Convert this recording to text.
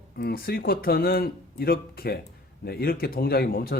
3쿼터는 이렇게, 네, 이렇게 동작이 멈춰.